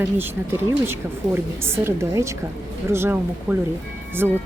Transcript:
Керамічна тарілочка в формі сердечка в рожевому кольорі.